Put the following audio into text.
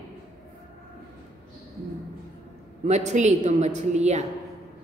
મછલી તો મછલિયા.